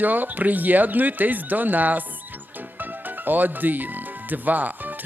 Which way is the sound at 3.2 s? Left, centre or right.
Right.